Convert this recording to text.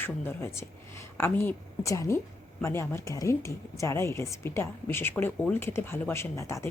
সুন্দর হয়েছে। আমি জানি, মানে আমার গ্যারেন্টি, যারা এই রেসিপিটা বিশেষ করে ওল খেতে ভালোবাসেন না তাদের।